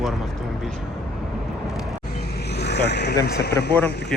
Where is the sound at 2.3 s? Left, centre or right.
Left.